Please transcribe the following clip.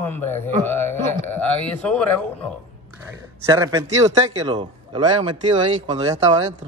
Hombre, ahí sufre uno. ¿Se arrepentió usted que lo hayan metido ahí cuando ya estaba adentro?